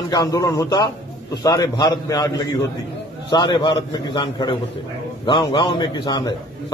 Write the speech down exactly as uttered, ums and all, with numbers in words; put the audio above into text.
का आंदोलन होता तो सारे भारत में आग लगी होती, सारे भारत में किसान खड़े होते, गांव गांव में किसान है।